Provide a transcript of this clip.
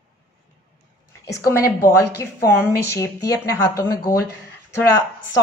इसको मैंने बॉल की फॉर्म में शेप दी है अपने हाथों में, गोल थोड़ा।